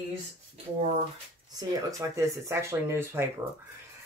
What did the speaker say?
Use for, see, it looks like this. It's actually newspaper.